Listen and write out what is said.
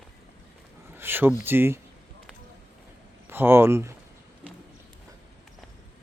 সবজি, ফল।